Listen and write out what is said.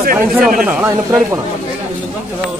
அண்ணா, இந்த சைடு வந்துடணும். அண்ணா, இன்னும் பின்னாடி போனா.